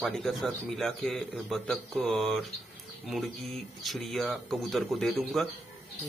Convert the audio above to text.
पानी का साथ मिला के बतख को और मुर्गी, चिड़िया, कबूतर को दे दूंगा।